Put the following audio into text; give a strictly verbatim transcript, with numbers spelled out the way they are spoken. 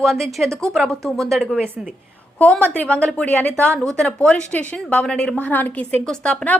అందించేందుకు ప్రభుత్వం ముందడుగు వేసింది. హోంమంత్రి వంగలపూడి అనిత నూతన పోలీస్ స్టేషన్ భవన నిర్మాణానికి శంకుస్థాపన.